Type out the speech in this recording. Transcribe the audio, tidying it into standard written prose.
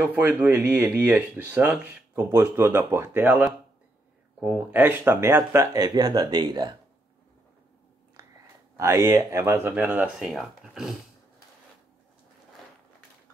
Foi do Eli Elias dos Santos, compositor da Portela, com Esta Meta é Verdadeira. Aí é mais ou menos assim, ó.